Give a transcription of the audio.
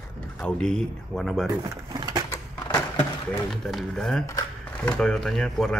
Audi warna baru. Oke, ini tadi udah. Ini Toyotanya keluar.